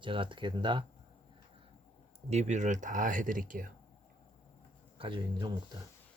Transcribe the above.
제가 어떻게 된다? 리뷰를 다 해드릴게요. 가지고 있는 종목들.